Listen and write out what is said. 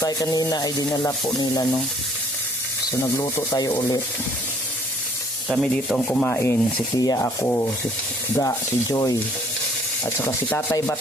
Tayo kanina ay dinala po nila, no. So nagluto tayo ulit. Kami dito ang kumain. Si Tia, ako, si Ga, si Joy, at saka si Tatay Bat.